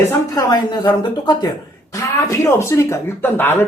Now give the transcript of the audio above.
외상 트라우마 있는 사람도 똑같아요. 다 필요 없으니까 일단 나를.